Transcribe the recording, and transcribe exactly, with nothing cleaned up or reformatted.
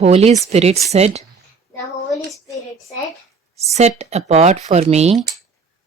Holy Spirit said, The Holy Spirit said, "Set apart for me.